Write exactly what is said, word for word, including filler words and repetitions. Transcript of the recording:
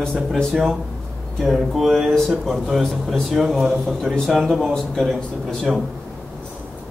Esta expresión, que era el Q de S por toda esta expresión. Ahora factorizando vamos a caer en esta expresión.